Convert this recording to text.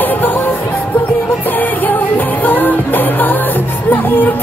포기 못해요. Never, never. 나 이렇게.